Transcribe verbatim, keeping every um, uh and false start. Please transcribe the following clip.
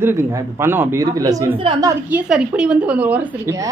இருக்குங்க, இப்படி பண்ணோம் அப்படி இருக்குல்ல சீனு. அந்த அதுக்கு ஏன் சார் இப்படி வந்து வந்து உரசுறீங்க?